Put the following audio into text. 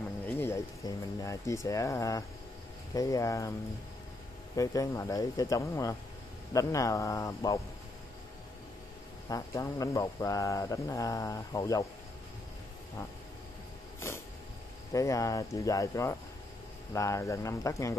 Mình nghĩ như vậy thì mình chia sẻ cái mà để cái chống đánh bột đó, chống đánh bột và đánh hồ dầu đó. Cái chiều dài của nó là gần 5 tấc nha.